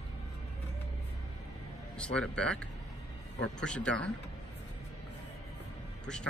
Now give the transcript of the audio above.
You slide it back or push it down. Push it down.